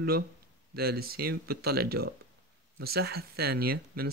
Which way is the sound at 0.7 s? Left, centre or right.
Right.